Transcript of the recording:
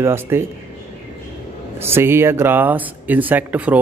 واسطے صحیح ہے؟ Grass, insect.